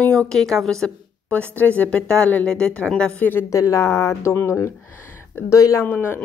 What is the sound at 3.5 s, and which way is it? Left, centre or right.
Speech, left.